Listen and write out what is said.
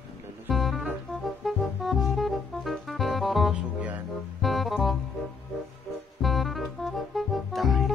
Ang lulusog nila. Kaya malulusog yan. Dahil